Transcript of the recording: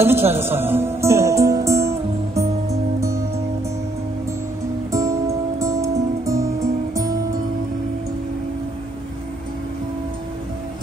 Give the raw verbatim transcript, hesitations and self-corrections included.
Let me try this one out.